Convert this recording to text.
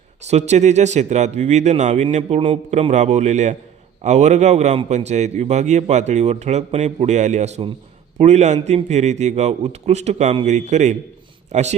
स्वच्छतेच्या क्षेत्रात विविध नाविन्यपूर्ण उपक्रम राबवलेल्या आवरगाव ग्रामपंचायत विभागीय पातळीवर ठळकपणे पुढे आली असून पुढील अंतिम फेरीत हे गाव उत्कृष्ट कामगिरी करेल अशी.